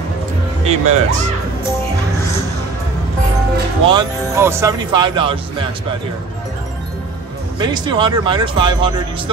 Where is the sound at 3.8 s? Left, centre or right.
Centre.